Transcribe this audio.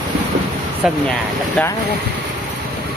Sân nhà chắc đá quá.